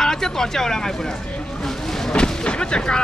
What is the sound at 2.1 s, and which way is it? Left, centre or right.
Artillery fire, left.